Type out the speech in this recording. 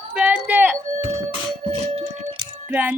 Ben de. Ben.